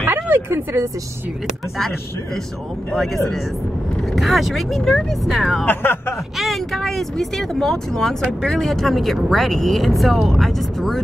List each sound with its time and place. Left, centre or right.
0.0 s a sound: right
4.1 s speech: centre
5.7 s speech: left
6.3 s speech: centre